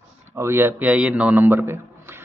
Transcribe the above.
अब ये पे आइए 9 नंबर पे।